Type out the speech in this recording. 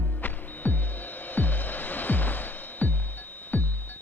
(no speech)